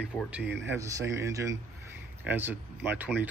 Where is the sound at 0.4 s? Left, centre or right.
Right.